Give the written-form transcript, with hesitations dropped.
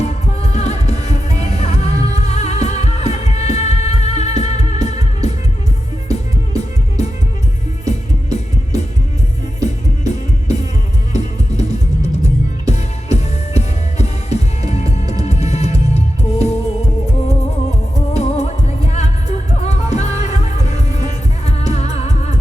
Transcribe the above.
โอ้ โอ้ โอ้ ถ้าอยากสุขขอมาร้อยเอ็ดเถิดนา